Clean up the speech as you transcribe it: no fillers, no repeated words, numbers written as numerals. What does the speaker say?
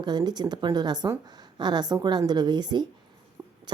కదండి చింతపండు రసం, ఆ రసం కూడా అందులో వేసి.